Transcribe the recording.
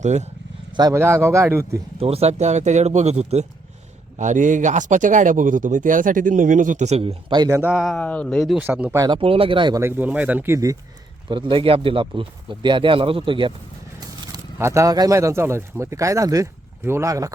तर साहेबाच्या अंगावर गाडी होती, तोवर साहेब त्याच्याकडे बघत होतं आणि आसपासच्या गाड्या बघत होतं. म्हणजे त्यासाठी ते नवीनच होतं सगळं. पहिल्यांदा लय दिवसातनं पहिला पळवला की रायबाला एक दोन मैदान केली, परत लय गॅप दिला आपण. मग देणारच होतो गॅप. आता काय मैदान चालू आहे. मग ते काय झालं, ह्यो लागला.